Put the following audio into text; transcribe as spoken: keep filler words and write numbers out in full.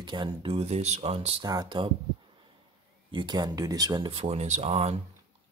You can do this on startup. You can do this when the phone is on.